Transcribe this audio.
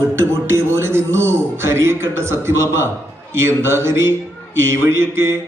പൊട്ടിയ പോലെ നിന്നു. ഹരിയെ കണ്ട സത്യഭാമ, എന്താ ഹരി ഈ വഴിയൊക്കെ?